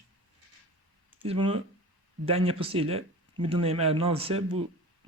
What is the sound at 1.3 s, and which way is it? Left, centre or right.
Speech, centre.